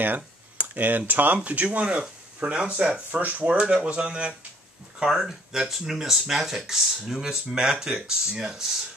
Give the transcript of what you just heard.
And Tom, did you want to pronounce that first word that was on that card? That's numismatics. Numismatics. Yes.